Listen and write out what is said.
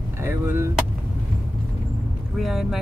I will. We are in my